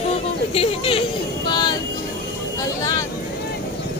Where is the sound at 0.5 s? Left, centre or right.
Left.